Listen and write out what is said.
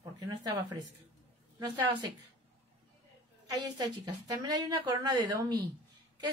Porque no estaba fresca. No estaba seca. Ahí está, chicas. También hay una corona de Domi. Que